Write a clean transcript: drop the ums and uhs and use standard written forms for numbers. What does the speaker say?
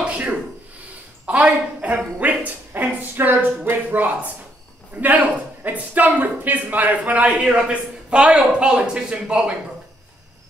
You! I am whipped and scourged with rods, nettled and stung with pismires when I hear of this vile politician Bolingbroke.